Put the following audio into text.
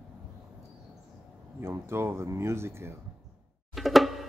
יום טוב ומיוזיקר.